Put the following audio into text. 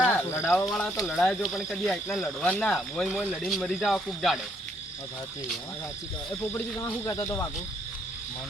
લડાવવા વાળા તો લડાય જો, પણ કદી આટલા લડવા ના. મોય મોય લડીને મરી જાવ ખૂબ દાડે. વાત સાચી હો. સાચી કહેવાય. એ પોપટજી, તમે શું કહેતા તો વાઘો?